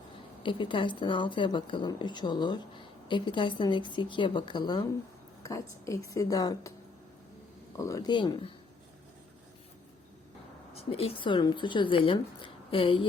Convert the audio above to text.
F'i tersten 6'ya bakalım. 3 olur. F'i tersten eksi 2'ye bakalım. Kaç? Eksi 4 olur değil mi? Şimdi ilk sorumuzu çözelim.